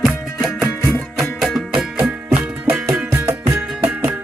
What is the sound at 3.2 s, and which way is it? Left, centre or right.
Music, right.